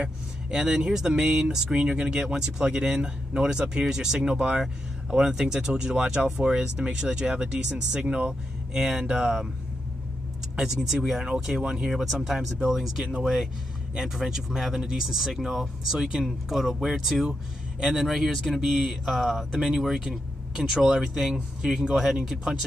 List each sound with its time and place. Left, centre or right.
0.0 s speech: centre
10.6 s speech: centre
11.9 s speech: centre
13.2 s a sound: centre
14.1 s speech: centre
18.6 s a sound: centre
19.5 s speech: centre